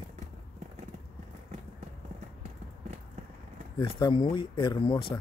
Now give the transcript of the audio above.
Está muy hermosa.